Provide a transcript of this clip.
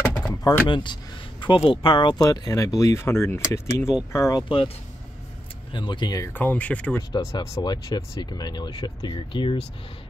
compartment, 12 volt power outlet, and I believe 115 volt power outlet. And looking at your column shifter, which does have select shift, so you can manually shift through your gears.